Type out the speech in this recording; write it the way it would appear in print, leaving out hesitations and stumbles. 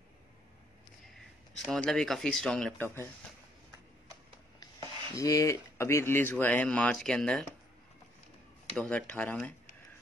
इसका मतलब ये काफ़ी स्ट्रॉन्ग लैपटॉप है। ये अभी रिलीज़ हुआ है मार्च के अंदर 2018 में।